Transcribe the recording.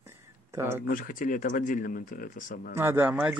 Так. Мы же хотели это в отдельном, это самое. А, да, мы.